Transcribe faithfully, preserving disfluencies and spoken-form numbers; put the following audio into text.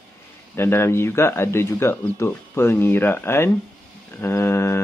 Dan dalam ini juga ada juga untuk pengiraan uh,